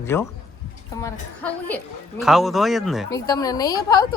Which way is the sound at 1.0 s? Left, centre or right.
Centre.